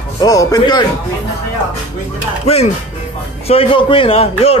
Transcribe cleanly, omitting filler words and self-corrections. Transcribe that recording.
Oh, open card. Queen. So you go queen, ha? Yo.